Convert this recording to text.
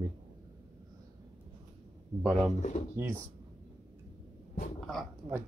Me. But he's like.